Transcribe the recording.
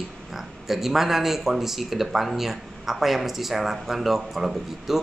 Nah, kayak gimana nih kondisi kedepannya? Apa yang mesti saya lakukan, dok? Kalau begitu,